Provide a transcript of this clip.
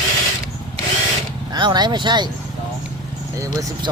เอาไหนไม่ใช่ เบอร์